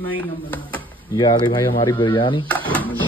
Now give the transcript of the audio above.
ये आ गई भाई हमारी बिरयानी।